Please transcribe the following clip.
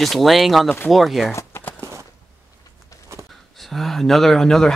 Just laying on the floor here. Another